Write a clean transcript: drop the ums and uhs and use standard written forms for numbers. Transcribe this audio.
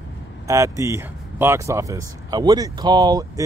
At the box office. I wouldn't call